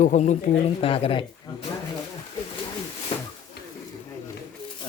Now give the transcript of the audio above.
ของหลวงปู่หลวงตาก็ได้